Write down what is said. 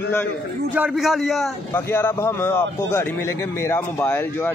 Fruit चाट भी खा लिया। बाकी यार अब हम आपको गाड़ी मिलेंगे। मेरा मोबाइल जो है।